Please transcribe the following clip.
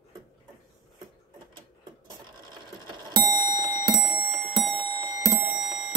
(no speech)